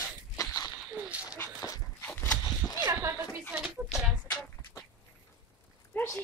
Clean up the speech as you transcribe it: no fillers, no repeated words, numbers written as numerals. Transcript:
Én akartak visszamenni, futkorászatok. Rossi.